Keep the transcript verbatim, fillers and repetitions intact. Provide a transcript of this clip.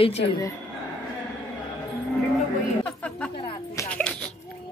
यही चीज है।